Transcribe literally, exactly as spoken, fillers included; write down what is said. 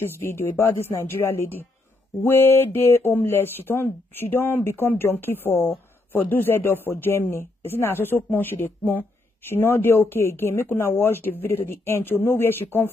This video about this Nigeria lady wey dey homeless. She don she don become junkie for for Dusseldorf for Germany. They say na so so kpon she dey kpon. She no dey okay again. Make una watch the video to the end to know where she come.